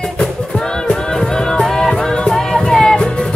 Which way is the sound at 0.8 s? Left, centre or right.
Centre.